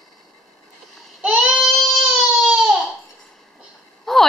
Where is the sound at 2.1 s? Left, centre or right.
Centre.